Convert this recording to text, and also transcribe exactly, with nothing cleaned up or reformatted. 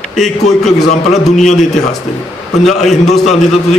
ایہہ اکو اک ایگزامپل ہے دنیا دے اتہاس دے وچ۔ پنجاب، ہندوستان دی تاں تسیں۔